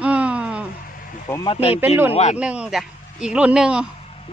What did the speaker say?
ผมมาแต่ง นี่เป็นรุ่นอีกหนึ่งจ้ะ อีกรุ่นหนึ่ง